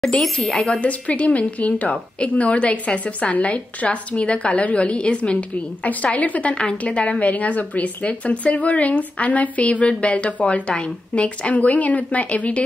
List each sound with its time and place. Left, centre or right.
0.0 s speech: centre
0.5 s a woman's voice: left
6.1 s a woman's voice: left